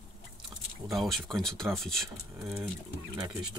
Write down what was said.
Udało się w końcu trafić jakieś.